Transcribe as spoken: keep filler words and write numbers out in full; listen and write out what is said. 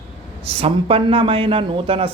సంపన్నమైన నూతన.